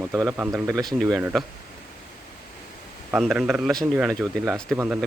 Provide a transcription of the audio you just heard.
മൊത്തം വില 12 ലക്ഷം രൂപയാണ് കേട്ടോ. 12.5 ലക്ഷം രൂപയാണ് ചോദ്യം. ലാസ്റ്റ് 12.